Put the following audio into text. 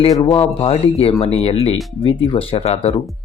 ಬಾಡಿಗೆ ಮನೆಯಲ್ಲಿ ವಿಧಿವಶರಾದರು.